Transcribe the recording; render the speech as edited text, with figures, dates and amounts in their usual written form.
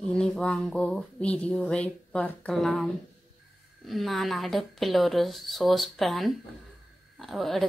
இனி வாங்கோ வீடியோவை பார்க்கலாம். நான் அடுப்பில் ஒரு சோஸ்பேன்.